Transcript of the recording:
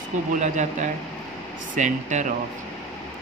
इसको बोला जाता है सेंटर ऑफ।